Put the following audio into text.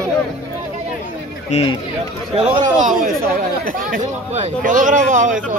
Quedó grabado eso. Quedó grabado eso.